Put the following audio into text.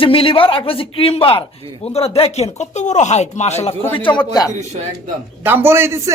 মিলিবার আর হচ্ছে ক্রিম বার। বন্ধুরা দেখেন কত বড় হাইট, মাশাআল্লাহ খুবই চমৎকার। 3500 একদম। দাম বলেই দিচ্ছে।